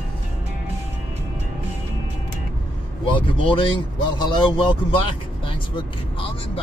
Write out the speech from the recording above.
Well, good morning, well, hello and welcome back. Thanks for coming back.